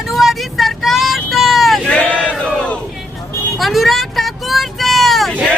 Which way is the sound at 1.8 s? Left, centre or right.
Centre.